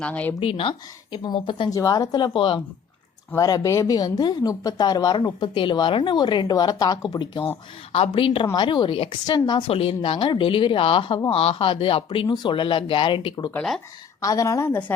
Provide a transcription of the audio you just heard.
எப்படின்னா, இப்போ 35 வாரத்தில் வர பேபி வந்து 36 வாரம் 37 வாரம்னு ஒரு 2 வாரம் தாக்கு பிடிக்கும் அப்படின்ற மாதிரி ஒரு எக்ஸ்டென்ட் தான் சொல்லியிருந்தாங்க. டெலிவரி ஆகவும் ஆகாது அப்படின்னு சொல்லலை, கேரண்டி கொடுக்கல. அதனால் அந்த